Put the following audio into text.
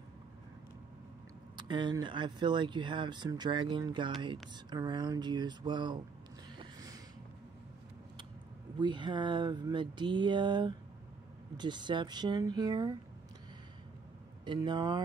And I feel like you have some dragon guides around you as well. We have Medea, deception here. Innar,